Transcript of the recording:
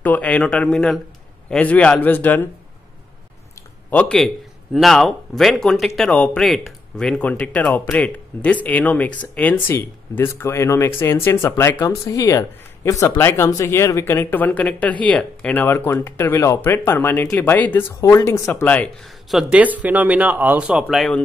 To NO terminal, as we always done. Okay, now when contactor operate, this NO makes NC, this NO makes NC and supply comes here. If supply comes here, we connect one connector here and our contactor will operate permanently by this holding supply. So this phenomena also apply on